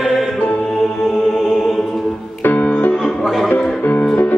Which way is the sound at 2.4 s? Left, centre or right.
Left.